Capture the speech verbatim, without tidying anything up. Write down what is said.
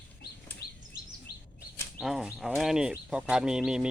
เอาเอาอันนี้พ่อควานมีมีมี